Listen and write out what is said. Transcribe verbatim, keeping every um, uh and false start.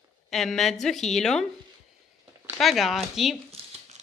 È mezzo chilo, pagati.